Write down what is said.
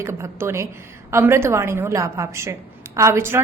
ભક્તોને અમૃતવાણીનો લાભ આપશે. આ વિચરણ.